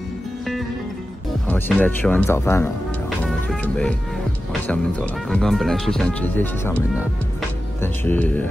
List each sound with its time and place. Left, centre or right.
1.5 s speech: centre
3.3 s music: centre
4.6 s speech: centre
7.8 s speech: centre